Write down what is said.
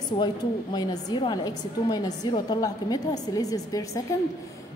Y 2 minus 0 على X 2 minus 0، واطلع قيمتها Celsius per second.